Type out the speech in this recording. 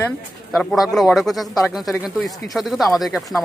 যারা প্রোডাক্টগুলো অর্ডার করতে চাচ্ছেন তারা কিন্তু চাইলে কিন্তু স্ক্রিনশট দিয়ে কিন্তু আমাদের ক্যাপশন।